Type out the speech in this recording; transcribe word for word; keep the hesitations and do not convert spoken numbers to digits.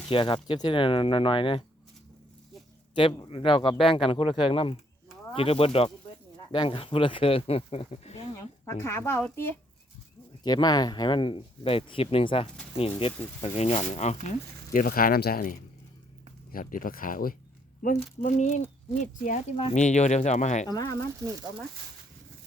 เคลียร์ครับเจ็บที่หน่อยๆเนี่ย เจ็บเราก็แบ่งกันคนละเครื่องน้ำ กินแล้วเบิดดอก เบิดนี่ละ แบ่งกันคนละเครื่อง แบ่งหยังผักขาเบาเตี้ย เจ็บมาให้มันได้คลิปหนึ่งซะนี่เด็ดไปยอดนี่เอาเด็ดผักขาน้ำซะนี่ ครับเด็ดผักขาอุ้ย มึงมึงมีมีดเสียที่ว่า มีอยู่เดี๋ยวจะเอามาให้ เอามาเอามามีดเอามา